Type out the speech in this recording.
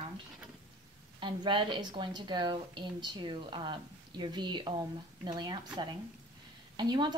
And red is going to go into your V ohm milliamp setting. And you want to